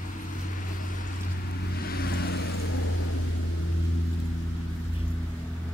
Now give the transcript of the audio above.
(no speech)